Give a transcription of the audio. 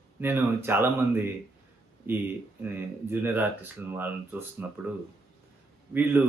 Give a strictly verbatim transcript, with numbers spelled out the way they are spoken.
నేను చాలామంది ఈ జూనియర్ ఆర్టిస్టులను వాళ్ళని చూస్తున్నప్పుడు వీళ్ళు.